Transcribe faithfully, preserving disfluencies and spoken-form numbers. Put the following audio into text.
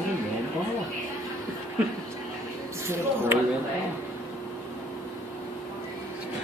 Red ball. Got a toy red ball.